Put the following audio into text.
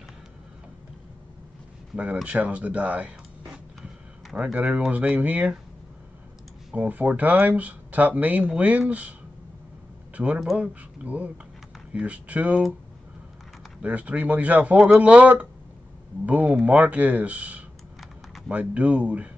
I'm not going to challenge the die. All right, got everyone's name here. Going 4 times. Top name wins. 200 bucks. Good luck. Here's 2. There's 3. Money shot 4. Good luck. Boom, Marcus. My dude.